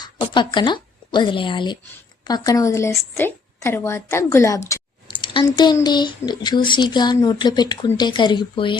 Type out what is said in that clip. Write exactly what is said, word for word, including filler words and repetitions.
పక్కన వదిలేయాలి. పక్కన వదిలేస్తే తర్వాత గులాబ్ జామ్ అంతే అండి. జ్యూసీగా నోట్లో పెట్టుకుంటే కరిగిపోయే.